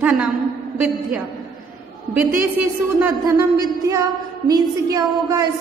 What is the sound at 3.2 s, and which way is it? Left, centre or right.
A woman's voice, centre.